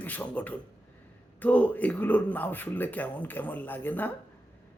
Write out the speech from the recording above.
সংগঠন। তো এগুলোর নাম শুনলে কেমন কেমন লাগে না?